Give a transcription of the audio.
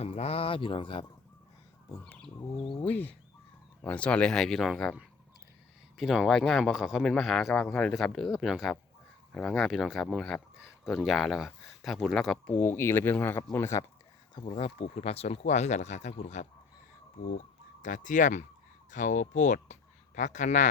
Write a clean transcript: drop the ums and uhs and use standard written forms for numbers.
มหลายพี่น้องครับ โอ้ย อ่อนซ้อนเลยให้พี่น้องครับ พี่น้องว่างามบ่เขาคอมเมนต์มาหากับว่าของท่านเลยนะครับเด้อพี่น้องครับ ว่างามพี่น้องครับมึงครับต้นยาแล้วก็ถ้าผุนแล้วก็ปลูกอีกเลยพี่น้องครับมึงนะครับถ้าผุนก็ปลูกพืชผักสวนครัวคือกันนะครับถ้าผุนครับ ปลูกกระเทียมข้าวโพด ผักคะน้า